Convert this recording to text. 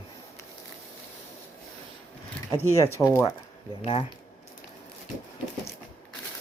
ไอ้ที่จะโชว์อ่ะ เดี๋ยวนะ